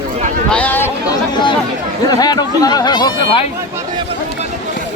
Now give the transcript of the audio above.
ভাই।